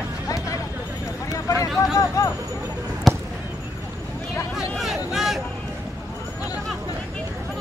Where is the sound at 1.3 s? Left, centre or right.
Left.